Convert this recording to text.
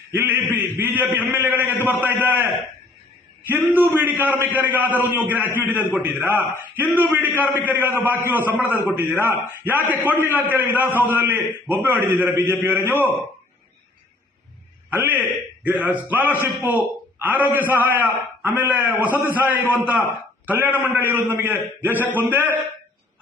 ಇಲ್ಲಿ ಬಿಜೆಪಿ ಎಂಎಲ್ಎಗಳೇ ಗೆದ್ದು ಬರ್ತಾ ಇದ್ದಾರೆ. ಹಿಂದೂ ಬೀಡಿ ಕಾರ್ಮಿಕರಿಗಾದರೂ ನೀವು ಗ್ರಾಚ್ಯುಟಿ ತೆಗೆದು ಕೊಟ್ಟಿದ್ದೀರಾ? ಹಿಂದೂ ಬೀಡಿ ಕಾರ್ಮಿಕರಿಗಾದರೂ ಬಾಕಿ ಇರುವ ಸಂಬಳ ತೆಗೆದು ಕೊಟ್ಟಿದ್ದೀರಾ? ಯಾಕೆ ಕೊಡ್ಲಿಲ್ಲ ಅಂತೇಳಿ ವಿಧಾನಸೌಧದಲ್ಲಿ ಬೊಬ್ಬೆ ಹೊಡೆದಿದ್ದೀರಾ ಬಿಜೆಪಿಯವರೇ ನೀವು? ಅಲ್ಲಿ ಸ್ಕಾಲರ್ಶಿಪ್, ಆರೋಗ್ಯ ಸಹಾಯ, ಆಮೇಲೆ ವಸತಿ ಸಹಾಯ ಇರುವಂತ ಕಲ್ಯಾಣ ಮಂಡಳಿ ಇರುವುದು ನಮಗೆ ದೇಶಕ್ಕೊಂದೇ.